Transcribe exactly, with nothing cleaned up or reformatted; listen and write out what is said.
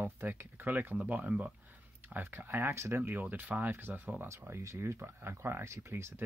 Thick acrylic on the bottom, but I've I accidentally ordered five because I thought that's what I usually use, but I'm quite actually pleased I did.